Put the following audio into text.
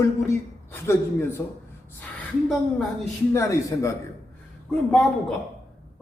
얼굴이 굳어지면서 상당한 심란의 생각이에요. 그럼 마부가.